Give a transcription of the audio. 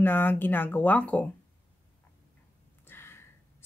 Na ginagawa ko.